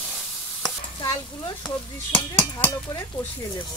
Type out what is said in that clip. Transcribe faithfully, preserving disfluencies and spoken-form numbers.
চালগুলো সবজির সঙ্গে ভালো করে কষিয়ে নেব।